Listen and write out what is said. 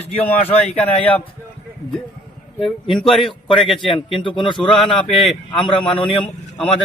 SDO মহাশয় এখানে আইয়া ইনকোয়ারি করে গেছেন, কিন্তু কোনো সুরাহা না পেয়ে আমরা মাননীয় আমাদের।